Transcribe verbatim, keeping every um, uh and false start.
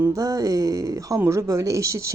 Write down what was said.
E, hamuru böyle eşit.